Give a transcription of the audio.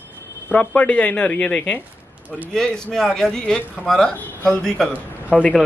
Proper designer, ये देखें। और ये इसमें आ गया जी एक हमारा हल्दी कलर। हल्दी कलर।